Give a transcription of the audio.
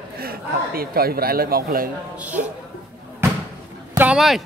ថោកទាបចុយប្រែលើបងភ្លើង ចំហើយ។